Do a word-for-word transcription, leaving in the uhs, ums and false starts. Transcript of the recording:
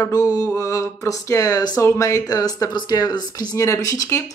Opravdu prostě soulmate, jste prostě spřízněné dušičky.